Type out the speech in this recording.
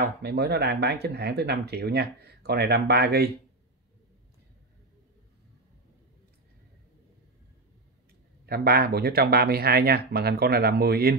Máy mới nó đang bán chính hãng tới 5 triệu nha. Con này RAM 3 GB. RAM 3, bộ nhớ trong 32 nha. Màn hình con này là 10 inch.